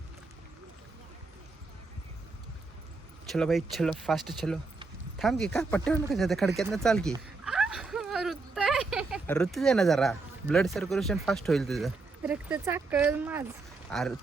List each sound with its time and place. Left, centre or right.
3.2 s speech: centre